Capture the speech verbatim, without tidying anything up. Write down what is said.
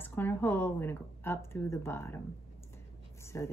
Corner hole, we're gonna go up through the bottom so that